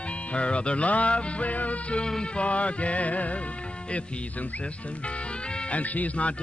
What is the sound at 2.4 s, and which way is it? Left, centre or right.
Music, left.